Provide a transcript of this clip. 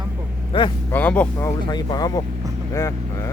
예, 방한복. 우리 상이 방한복. 예.